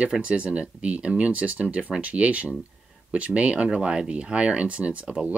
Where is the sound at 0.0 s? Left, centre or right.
Right.